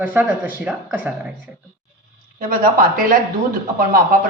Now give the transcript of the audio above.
प्रसादाचा शिरा कसा करायचा आहे तो. हे बघा, पातेल्यात दूध आपण मापा.